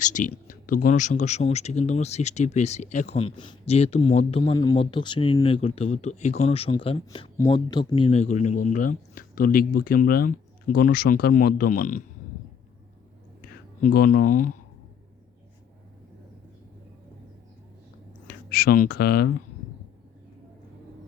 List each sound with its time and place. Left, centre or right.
0.0 s speech: left
13.4 s speech: left
18.3 s speech: left